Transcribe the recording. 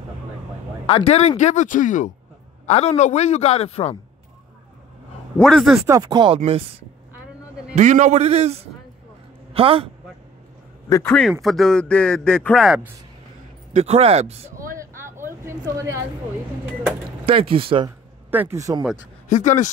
I didn't give it to you. I don't know where you got it from. What is this stuff called, miss? I don't know the name. Do you know what it is? Huh? The cream for the crabs. The crabs. All creams over there, Alpha. You can take it over. Thank you, sir. Thank you so much. He's going to